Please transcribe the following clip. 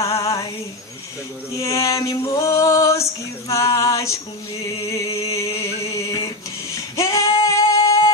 E é mimoso que vai te comer.